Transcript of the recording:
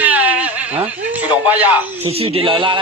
ႁႃႉ။ သူလွင်ႈပႃးယႃႈ။ သူသိုဝ်ႉတီႈလႂ်လႃႇ။